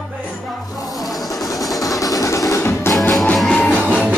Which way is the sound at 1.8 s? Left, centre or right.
Left.